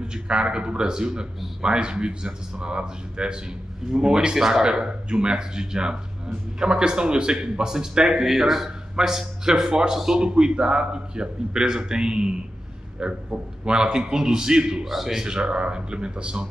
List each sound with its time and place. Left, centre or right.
0.1 s speech: right
8.2 s speech: centre
10.3 s speech: right
14.9 s speech: centre
15.2 s speech: right